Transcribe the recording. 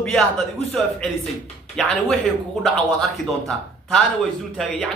Haddaad igu soo afcelisay, yacni wixii kugu dhaca waad arki doontaa. Taana way isdul taagay.